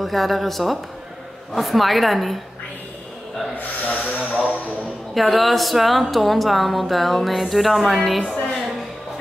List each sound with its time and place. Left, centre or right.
0.0 s a woman's voice: centre
3.5 s speech: left
4.0 s speech: right
5.1 s a woman's voice: centre